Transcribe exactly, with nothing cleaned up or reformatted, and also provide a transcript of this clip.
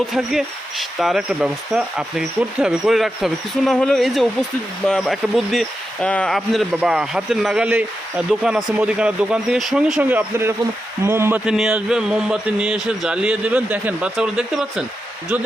থাকে, তার একটা ব্যবস্থা আপনাকে করতে হবে, করে রাখতে হবে। কিছু না হলেও এই যে উপস্থিত একটা বুদ্ধি, আপনার বা হাতের নাগালে দোকান আছে, মুদিখানার দোকান থেকে সঙ্গে সঙ্গে আপনার এরকম মোমবাতি নিয়ে আসবেন, মোমবাতি নিয়ে এসে জ্বালিয়ে দেবেন। দেখেন বাচ্চাগুলো দেখতে পাচ্ছেন, যদি।